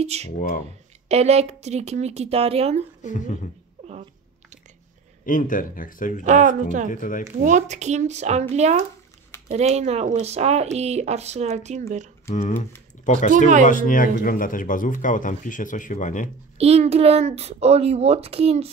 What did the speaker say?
Wow. Electric Mkhitaryan. Inter, jak chcesz już dać punkty, to daj punkty. Watkins, Anglia, Reina, USA i Arsenal Timber. Pokaż tyłu właśnie, jak wygląda też bazówka, bo tam pisze coś chyba, nie? England, Oli Watkins.